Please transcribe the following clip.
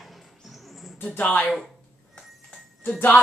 To die. To die.